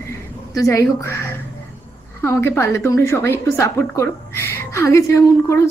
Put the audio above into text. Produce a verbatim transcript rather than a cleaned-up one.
তো যাই হোক, আমাকে পারলে তোমরা সবাই একটু সাপোর্ট করো, আগে যেমন করো।